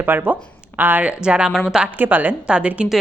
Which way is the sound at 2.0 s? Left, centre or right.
Right.